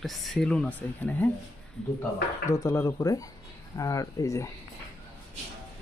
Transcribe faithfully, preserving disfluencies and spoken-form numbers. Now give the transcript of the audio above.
একটা সেলুন আছে এখানে, হ্যাঁ, দোতলা, দোতলার উপরে। আর এই যে।